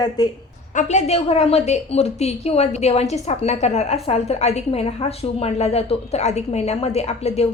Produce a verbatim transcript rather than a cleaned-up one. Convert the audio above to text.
जाते. आपल्या देवघरामध्ये मूर्ती किंवा देवांची स्थापना करणार असाल तर अधिक महिना हा शुभ मानला जातो. तर अधिक महिन्यामध्ये आपल्या देव.